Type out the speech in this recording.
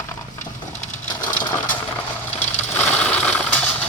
(no speech)